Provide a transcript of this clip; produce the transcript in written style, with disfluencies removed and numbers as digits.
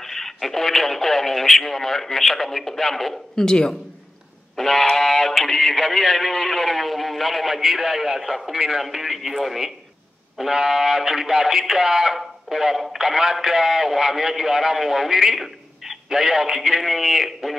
Mkuu wetu wa mkoa Mheshimiwa Mashaka Mwiko Gambo. Ndio. Na tulivamia eneo hilo mnamo majira ya saa 12 jioni na tulibahatika kuwakamata wahamiaji haramu wawili raia wa kigeni wenye